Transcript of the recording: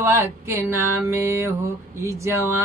के नामे हो ई जवान।